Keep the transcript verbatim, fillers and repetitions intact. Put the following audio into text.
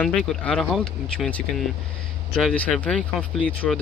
Handbrake with auto hold, which means you can drive this car very comfortably throughout.